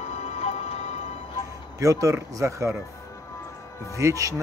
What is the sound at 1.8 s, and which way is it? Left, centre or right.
Speech, right.